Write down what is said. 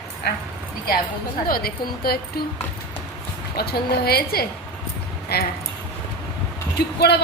দিকে পছন্দ, দেখুন তো একটু পছন্দ হয়েছে। হ্যাঁ, চুপ করে।